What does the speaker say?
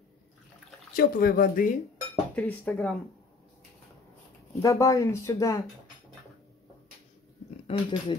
Теплой воды 300 грамм. Добавим сюда вот это.